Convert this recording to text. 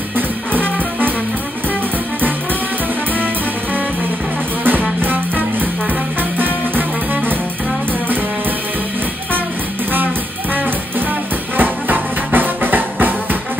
(no speech)